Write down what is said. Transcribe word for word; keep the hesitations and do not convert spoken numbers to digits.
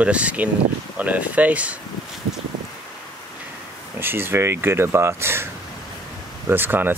Bit of skin on her face. And she's very good about this kind of